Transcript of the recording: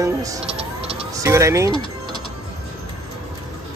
See what I mean?